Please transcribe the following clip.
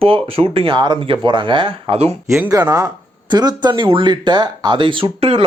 இப்போ ஷூட்டிங் ஆரம்பிக்க போகிறாங்க. அதுவும் எங்கன்னா திருத்தணி உள்ளிட்ட அதை சுற்றியுள்ள